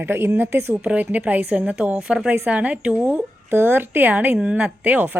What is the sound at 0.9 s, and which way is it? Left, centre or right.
A woman's voice, right.